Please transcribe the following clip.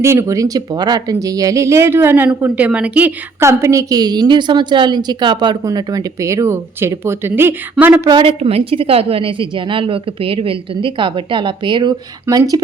దీని గురించి పోరాటం చేయాలి. లేదు అని అనుకుంటే మనకి కంపెనీకి ఇన్ని సంవత్సరాల నుంచి కాపాడుకున్నటువంటి పేరు చెడిపోతుంది, మన ప్రోడక్ట్ మంచిది కాదు అనేసి జనాల్లోకి పేరు వెళ్తుంది. కాబట్టి అలా పేరు మంచి.